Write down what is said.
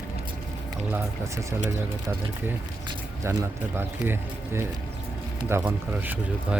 আল্লাহর কাছে চলে যাবে, তাদেরকে জান্নাতে বাকিতে দাফন করার সুযোগ হয়।